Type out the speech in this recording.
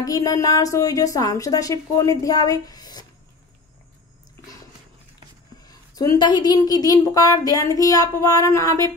नर नार सोई जो शाम सदा शिव को निध्यावे। सुनता ही दीन की दीन पुकार, दयानिधि आप वारन आवे।